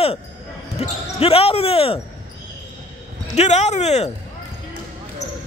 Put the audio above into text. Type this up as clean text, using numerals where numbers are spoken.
Get out of there. Get out of there.